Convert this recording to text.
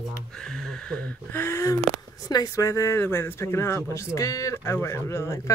It's nice weather, the weather's picking up, which is good. I really like